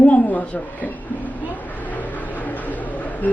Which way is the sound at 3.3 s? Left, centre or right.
Left.